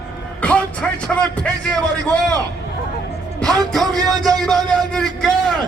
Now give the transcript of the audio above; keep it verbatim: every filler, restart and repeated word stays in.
검찰청을 폐지해버리고 방통위원장이 마음에 안 드니까.